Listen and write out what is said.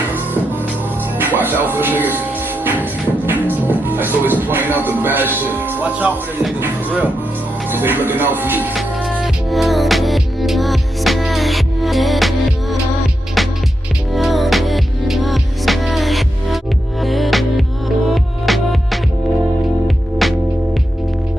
Watch out for them niggas that's always pointing out the bad shit. Watch out for them niggas, for real. Cause they looking out for you.